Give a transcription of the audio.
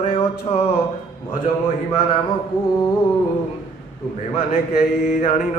ଅଛ, ଭଜ ମହିମା ନାମକୁ ତୁମ୍ଭେମାନେ କେହି ଜାଣିନ।